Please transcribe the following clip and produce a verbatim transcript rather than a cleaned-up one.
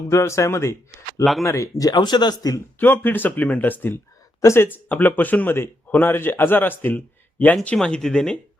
दुग्ध व्यवसायामध्ये लागणारे जे औषधं असतील किंवा फीड सप्लिमेंट असतील, तसेच आपल्या पशूंमध्ये होणारे जे आजार असतील, यांची माहिती देणे.